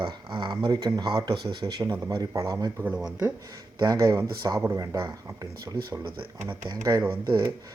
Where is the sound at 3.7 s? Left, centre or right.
Right.